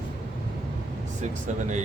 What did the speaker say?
6, 7, 8.